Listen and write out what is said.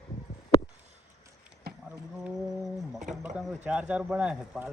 મારું બધું મકાન બકાન તો ચાર ચાર બનાવે છે.